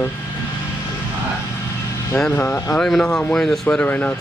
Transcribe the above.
And hot. I don't even know how I'm wearing this sweater right now.